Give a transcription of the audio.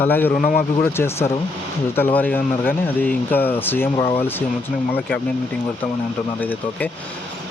అలాగే రుణమాఫీ కూడా చేస్తారు విడతల వారీగా అన్నారు. కానీ అది ఇంకా సీఎం రావాలి, సీఎం వచ్చినాక మళ్ళీ క్యాబినెట్ మీటింగ్ పెడతామని అంటున్నారు. ఇదైతే ఓకే.